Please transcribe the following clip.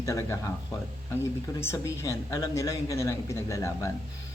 Talaga hakot. Ang ibig ko rin sabihin, alam nila yung kanilang ipinaglalaban.